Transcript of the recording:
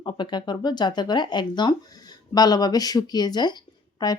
অপেক্ষা করব, যাতে করে একদম ভালোভাবে শুকিয়ে যায়। প্রায়।